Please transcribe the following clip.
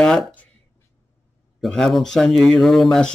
You'll have them send you your little message.